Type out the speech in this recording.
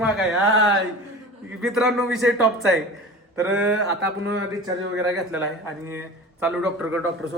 काय हाय. मित्रांनो, विषय टॉपचा आहे. तर आता आपण डिस्चार्ज वगैरे घेतलेला आहे आणि चालू डॉक्टरकडे, डॉक्टर.